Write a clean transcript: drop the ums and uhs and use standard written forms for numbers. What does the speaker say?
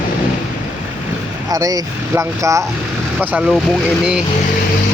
Are, langka, pasalubong ini.